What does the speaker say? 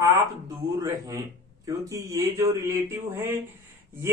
आप दूर रहें, क्योंकि ये जो रिलेटिव हैं।